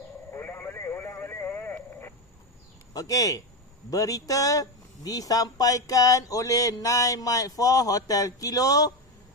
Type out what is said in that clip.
Ulang balik, ulang balik, over. Okey. Berita disampaikan oleh 9 Mike 4 Hotel Kilo.